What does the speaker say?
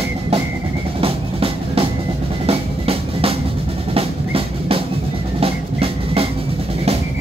(no speech)